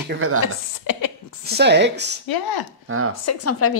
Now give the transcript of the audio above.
Give it that? 6. 6? Yeah. Ah. 6 on flavour.